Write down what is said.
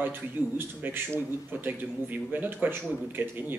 To use to make sure we would protect the movie. We were not quite sure we would get any.